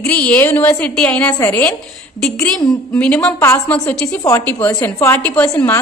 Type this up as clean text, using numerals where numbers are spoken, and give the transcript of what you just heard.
Degree ఏ university అయినా సరే degree minimum pass marks వచ్చేసి 40%. 40% మార్క్స్.